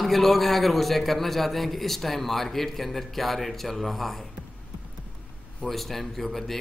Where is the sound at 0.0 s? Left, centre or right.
Centre.